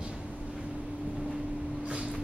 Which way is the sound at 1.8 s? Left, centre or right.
Right.